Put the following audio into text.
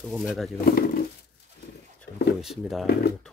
소금에다 지금 절고 있습니다.